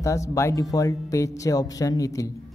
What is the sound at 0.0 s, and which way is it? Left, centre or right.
Speech, centre.